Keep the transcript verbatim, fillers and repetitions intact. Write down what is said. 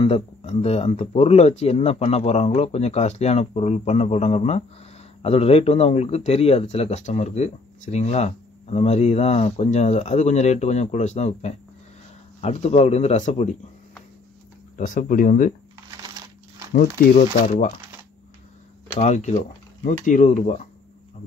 அந்த அந்த அந்த பொருளை வச்சு என்ன பண்ண போகிறாங்களோ, கொஞ்சம் காஸ்ட்லியான பொருள் பண்ண போகிறாங்க அப்படின்னா அதோடய ரேட் வந்து அவங்களுக்கு தெரியாது சில கஸ்டமருக்கு, சரிங்களா? அந்த மாதிரி தான் கொஞ்சம் அது அது கொஞ்சம் ரேட்டு கொஞ்சம் கூட வச்சு தான் விற்பேன். அடுத்து பார்க்கக்கூடிய வந்து ரசப்பொடி. ரசப்பொடி வந்து நூற்றி இருபத்தாறு ரூபா கால் கிலோ, நூற்றி இருபது ரூபா.